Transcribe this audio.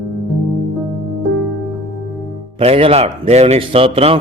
Praise the Lord. దేవుని స్తోత్రం.